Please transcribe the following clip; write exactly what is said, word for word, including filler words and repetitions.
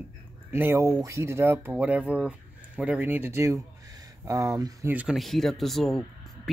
nail, heat it up or whatever, whatever you need to do. Um, you're just gonna heat up this little